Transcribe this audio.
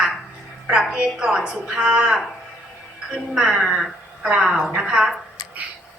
ประเภทกลอนสุภาพ ขึ้นมากล่าวนะคะ